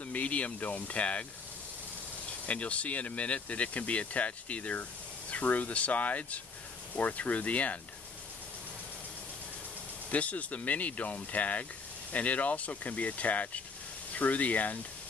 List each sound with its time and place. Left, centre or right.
0.1 s speech: left
2.4 s speech: left
10.1 s speech: left